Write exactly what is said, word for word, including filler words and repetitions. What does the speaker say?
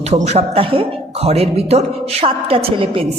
প্রথম সপ্তাহে ঘরের ভিতর সাতটা ছেলে পেন্সিল।